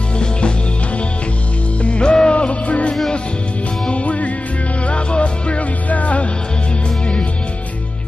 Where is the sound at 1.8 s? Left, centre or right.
Left.